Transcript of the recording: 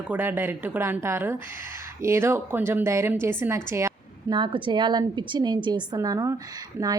కూడా డైరెక్ట్ కూడా అంటారు. ఏదో కొంచెం ధైర్యం చేసి నాకు చేయాలనిపించి నేను చేస్తున్నాను. నా.